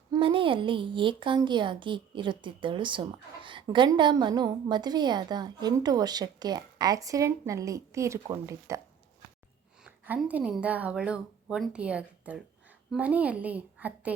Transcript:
ಮನೆಯಲ್ಲಿ ಏಕಾಂಗಿಯಾಗಿ ಇರುತ್ತಿದ್ದಳು ಸುಮ. ಗಂಡ ಮನು ಮದುವೆಯಾದ 8 ವರ್ಷಕ್ಕೆ ಆಕ್ಸಿಡೆಂಟ್ನಲ್ಲಿ ತೀರಿಕೊಂಡಿದ್ದ. ಅಂದಿನಿಂದ ಅವಳು ಒಂಟಿಯಾಗಿದ್ದಳು. ಮನೆಯಲ್ಲಿ ಅತ್ತೆ.